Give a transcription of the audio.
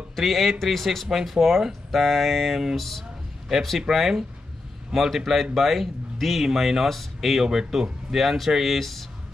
3836.4 times FC prime multiplied by D minus A over 2. The answer is